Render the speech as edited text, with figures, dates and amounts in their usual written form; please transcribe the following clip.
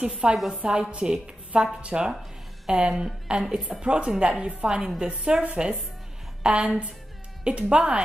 Antiphagocytic factor, and it's a protein that you find in the surface, and it